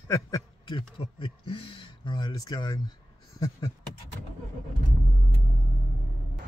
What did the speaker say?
Good boy. All right, let's go home.